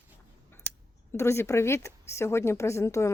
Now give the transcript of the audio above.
Друзі, привіт! Сьогодні презентуємо.